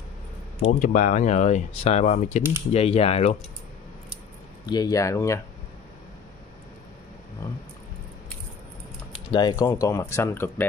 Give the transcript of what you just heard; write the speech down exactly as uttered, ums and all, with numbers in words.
bốn trăm ba mươi cả nhà ơi, size ba mươi chín, dây dài luôn, dây dài luôn nha. Đó. Đây có một con mặt xanh cực đẹp.